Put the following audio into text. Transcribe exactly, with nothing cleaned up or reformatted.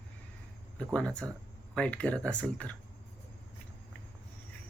मी कोणाचा वाईट करत असेल तर.